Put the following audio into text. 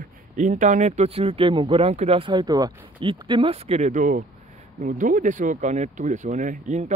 インターネット中継もご覧くださいとは言ってますけれど、でもどうでしょうかね、どうでしょうね。インタ